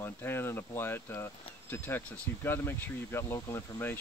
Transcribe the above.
Montana and apply it to Texas. You've got to make sure you've got local information.